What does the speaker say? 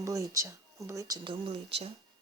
Обличчя, обличчя до обличчя.